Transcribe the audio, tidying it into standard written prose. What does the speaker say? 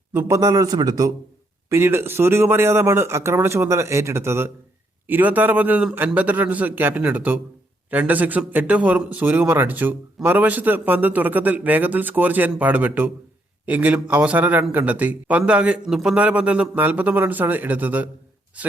34 റൺസും എടുത്തു. പിന്നീട് സൂര്യകുമാർ യാദവാണ് ആക്രമണ ചുമതല ഏറ്റെടുത്തത്. 26 പന്തിൽ നിന്നും 58 റൺസ് ക്യാപ്റ്റൻ എടുത്തു. 2 സിക്സും 8 ഫോറും സൂര്യകുമാർ അടിച്ചു. മറുവശത്ത് പന്ത് തുടക്കത്തിൽ വേഗത്തിൽ സ്കോർ ചെയ്യാൻ പാടുപെട്ടു. എങ്കിലും അവസാന റൺ കണ്ടെത്തി. പന്താകെ 34 പന്തിൽ നിന്നും 49 റൺസാണ് എടുത്തത്.